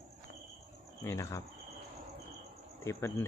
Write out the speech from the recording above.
นี่นะครับ ที่เพิ่น